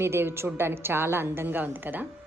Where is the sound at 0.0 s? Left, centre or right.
Right.